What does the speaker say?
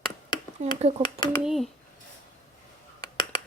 이렇게 거품이.